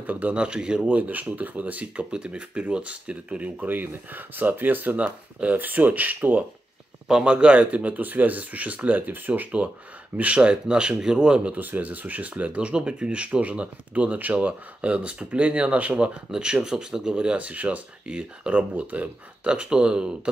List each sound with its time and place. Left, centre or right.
0.0 s speech: right
0.3 s speech: centre
0.8 s speech: right
3.6 s speech: right
7.1 s speech: centre
11.6 s speech: right
16.3 s speech: centre